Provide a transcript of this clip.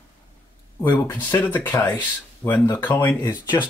We will consider the case when the coin is just